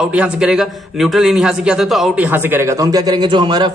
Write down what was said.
Out यहाँ से करेगा, न्यूट्रल इन यहाँ से किया था तो आउट यहाँ से करेगा। तो हम क्या करेंगे, जो हमारा